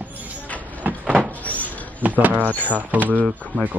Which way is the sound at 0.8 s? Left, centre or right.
Right.